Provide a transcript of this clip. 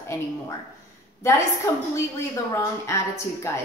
anymore. That is completely the wrong attitude, guys.